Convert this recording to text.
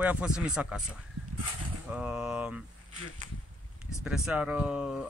A fost trimis acasă. Spre seară.